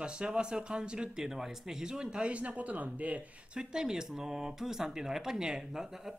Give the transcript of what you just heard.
幸せを感じるっていうのはですね、非常に大事なことなんで、そういった意味でプーさんっていうのはやっぱりね、やっ